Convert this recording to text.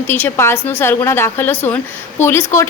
305 नुसार गुन्हा दाखल असून पोलीस कोठडी.